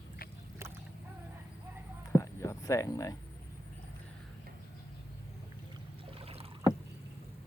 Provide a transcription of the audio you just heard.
ถ่ายย้อนแสงหน่อย